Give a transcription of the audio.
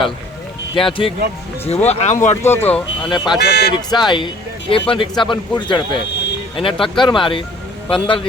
ત્યાંથી જેવો આમ વળતો હતો અને પાછળથી રિક્ષા આવી, એ પણ રિક્ષા પણ પૂર ઝડપે એને ટક્કર મારી. 15.